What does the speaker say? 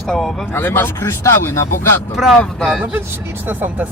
Kryształowe. Ale masz kryształy na bogato. Wiesz. Prawda, no więc śliczne są te.